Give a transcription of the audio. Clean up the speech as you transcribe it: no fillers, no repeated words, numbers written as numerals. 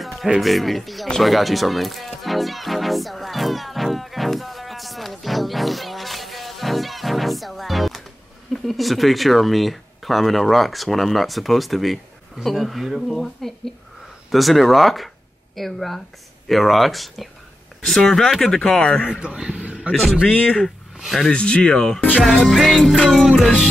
Hey baby, so I got you something. It's a picture of me climbing up rocks when I'm not supposed to be. Isn't that beautiful? Why? Doesn't it rock? It rocks. It rocks? It rocks. So we're back at the car. It's me and it's Gio. Trapping through the